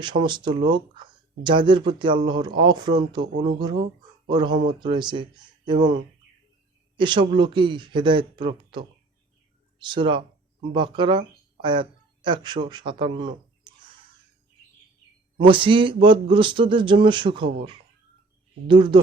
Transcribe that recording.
সমস্ত লোক যাদের প্রতি আল্লাহর অফুরন্ত অনুগ্রহ ও রহমত রয়েছে এবং এসব লোকেই হেদায়েতপ্রাপ্ত। সূরা বাকারা আয়াত 157। মুসিবতগ্রস্তদের জন্য সুখবর।